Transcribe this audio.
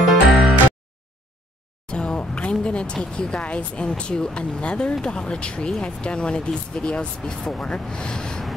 So I'm gonna take you guys into another Dollar Tree. I've done one of these videos before.